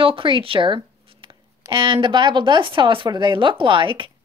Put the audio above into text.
Creature. And the Bible does tell us what they look like.